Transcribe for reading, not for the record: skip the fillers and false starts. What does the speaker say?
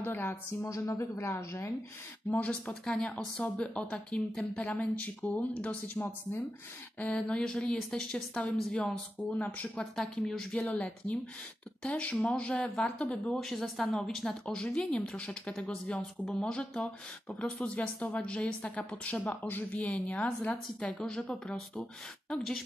Adoracji, może nowych wrażeń, może spotkania osoby o takim temperamenciku dosyć mocnym. No jeżeli jesteście w stałym związku, na przykład takim już wieloletnim, to też może warto by było się zastanowić nad ożywieniem troszeczkę tego związku, bo może to po prostu zwiastować, że jest taka potrzeba ożywienia z racji tego, że po prostu no, gdzieś